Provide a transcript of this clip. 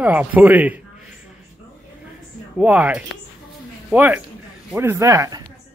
Oh, boy. Why? What? What is that?